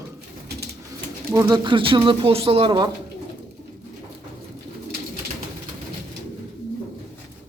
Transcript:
Burada kırçıllı postalar var.